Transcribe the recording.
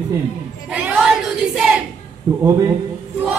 Same. And all do the same. To obey. To